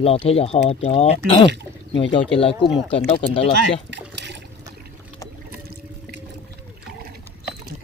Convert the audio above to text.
Lò thế giờ họ cho nhiều cho chỉ là cũng một cần đâu cần đâu là chứ.